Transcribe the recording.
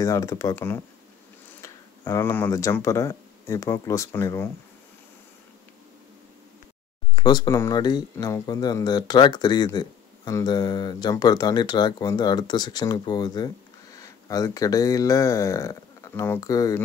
தான் அடுத்து பார்க்கணும். அதனால் நம்ம அந்த ஜம்பரை இப்போ க்ளோஸ் பண்ணிடுவோம். க்ளோஸ் பண்ண முன்னாடி நமக்கு வந்து அந்த ட்ராக் தெரியுது. அந்த ஜம்பர் தாண்டி ட்ராக் வந்து அடுத்த செக்ஷனுக்கு போகுது. அதுக்கிடையில் நமக்கு.